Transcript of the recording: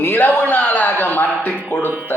நிலவு நாளாக மாற்றிக் கொடுத்த.